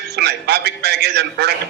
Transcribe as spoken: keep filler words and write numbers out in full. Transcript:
ఉన్నాయి, topic package and product.